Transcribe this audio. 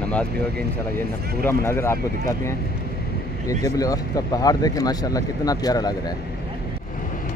नमाज भी होगी इंशाअल्लाह। ये पूरा मनाज़िर आपको दिखाते हैं। ये जबल उहद का पहाड़ देखें माशाअल्लाह कितना प्यारा लग रहा है।